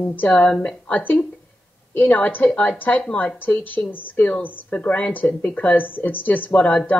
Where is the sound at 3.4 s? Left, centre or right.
Left.